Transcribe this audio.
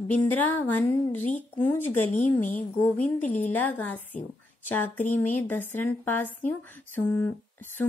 बिंद्रावन री कूंज गली में गोविंद लीला गास्यूं, चाकरी में दसरन पास्यूं।